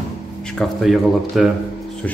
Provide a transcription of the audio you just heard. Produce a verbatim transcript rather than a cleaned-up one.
Şkafda yığılıbdır.